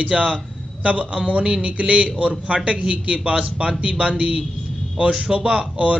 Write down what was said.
भेजा। तब अम्मोनी निकले और फाटक ही के पास पांति बांधी, और शोबा और।